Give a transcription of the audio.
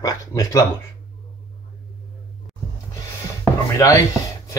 Mezclamos. Lo miráis.